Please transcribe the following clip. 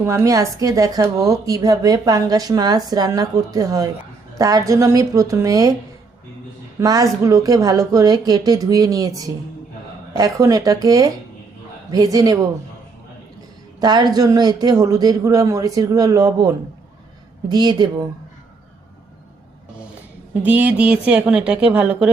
আমি আজকে দেখাবো কিভাবে পাঙ্গাস মাছ রান্না করতে হয়। তার জন্য আমি প্রথমে মাছগুলোকে ভালো করে কেটে ধুয়ে নিয়েছি। এখন এটাকে ভেজে নেব। তার জন্য এতে হলুদের গুঁড়া, মরিচের গুঁড়া, লবণ দিয়ে দেব। দিয়ে দিয়েছি। এখন এটাকে ভালো করে।